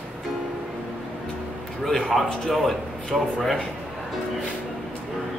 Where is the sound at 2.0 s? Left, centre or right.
Centre.